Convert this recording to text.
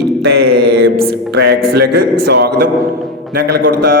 Tapes ട്രാക്സിലേക്ക് സ്വാഗതം. ഞങ്ങൾ കൊടുത്ത